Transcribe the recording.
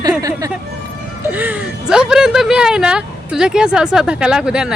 जोपर्यंत मी आहे ना, तुझ्या केसाला सुद्धा धक्का लागू देणार.